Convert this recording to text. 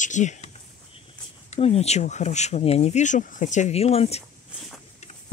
Ну, ничего хорошего я не вижу, хотя Виланд.